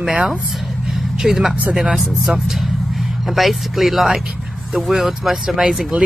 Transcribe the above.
Mouths, chew them up so they're nice and soft, and basically like the world's most amazing.